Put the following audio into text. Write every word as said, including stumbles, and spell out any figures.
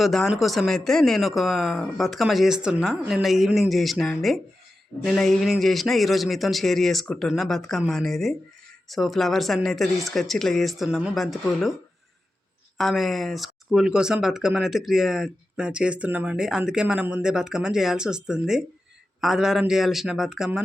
So దానికోసం అయితే నేను ఒక బతుకమ్మ చేస్తున్నా. నిన్న ఈవినింగ్ చేసిన అండి. నిన్న ఈవినింగ్ చేసిన, ఈరోజు మీతో షేర్ చేసుకుంటున్నా బతుకమ్మ అనేది. సో ఫ్లవర్స్ అన్నీ అయితే తీసుకొచ్చి ఇట్లా చేస్తున్నాము, బంతిపూలు. ఆమె స్కూల్ కోసం బతుకమ్మని అయితే క్రియా చేస్తున్నామండి. అందుకే మనం ముందే బతుకమ్మని చేయాల్సి వస్తుంది. ఆదివారం చేయాల్సిన బతుకమ్మ.